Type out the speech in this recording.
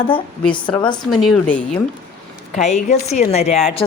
അത് വിശ്രവസ് മുനിയുടെയും കൈകസി എന്ന രാക്ഷസ.